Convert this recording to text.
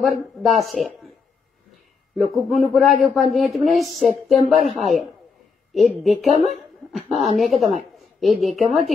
16. ලොකු මුණුපුරාගේ උපන්දිනය තිබුණේ සැප්තැම්බර් 6. ඒ දෙකම අනේක තමයි. ඒ දෙකම.